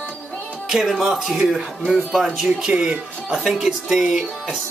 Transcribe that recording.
Kevin Matthew, Moveband UK. I think it's day.